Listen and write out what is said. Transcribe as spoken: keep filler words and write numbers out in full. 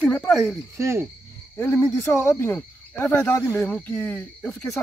É para ele. Sim. Ele me disse, ô, Binho, é verdade mesmo que eu fiquei sabendo.